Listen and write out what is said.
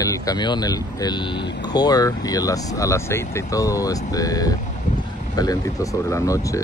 El camión, el core y el aceite y todo, calientito sobre la noche.